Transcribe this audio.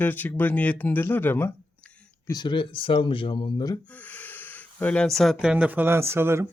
Dışarı çıkma niyetindeler ama bir süre salmayacağım onları. Öğlen saatlerinde falan salarım.